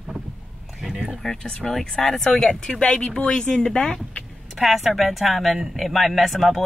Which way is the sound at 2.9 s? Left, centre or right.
Left.